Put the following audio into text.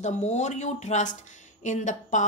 The more you trust in the